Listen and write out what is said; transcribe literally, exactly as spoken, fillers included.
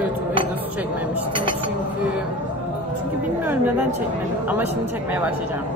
YouTube videosu çekmemiştim çünkü çünkü bilmiyorum neden çekmedim ama şimdi çekmeye başlayacağım.